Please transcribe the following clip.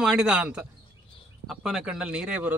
ಮಾಡಿದ ಅಂತ. ಅಪ್ಪನ ಕಣ್ಣಲ್ಲಿ ನೀರೇ ಬರುತ್ತೆ.